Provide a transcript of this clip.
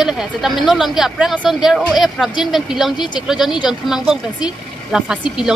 Le he, setame non malom ke aphrang ason der o-e prapjin pen pilongji, chiklo jonni jonthom angbong pensi la phasi pilong.